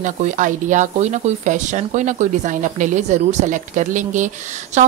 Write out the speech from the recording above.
ना कोई आइडिया, कोई ना कोई फैशन, कोई ना कोई डिज़ाइन अपने लिए ज़रूर सेलेक्ट कर लेंगे।